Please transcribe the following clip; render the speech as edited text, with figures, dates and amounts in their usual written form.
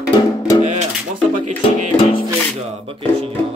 É, mostra a baquetinha aí que a gente fez, ó. A baquetinha, ó.